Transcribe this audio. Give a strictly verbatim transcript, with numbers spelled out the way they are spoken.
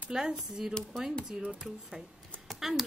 plus zero point zero two five and.